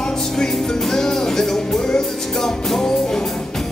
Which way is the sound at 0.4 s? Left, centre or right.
Centre.